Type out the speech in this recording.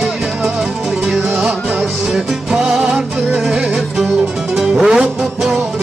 Για να σε παντρευτώ.